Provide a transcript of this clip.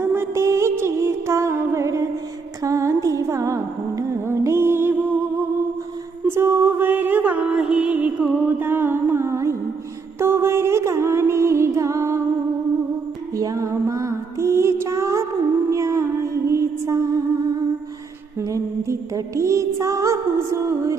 ममतेची कावड खांदी वाहून नेऊ. जोवर वाहे गोदामाई तोवर गाणे गाऊ. या मातीच्या पुण्याईचा नंदी तटीचा हुजूर.